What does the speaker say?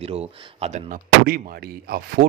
ಅದನ್ನು ಪುಡಿ ಮಾಡಿ ಆ ಫೋಟೋ.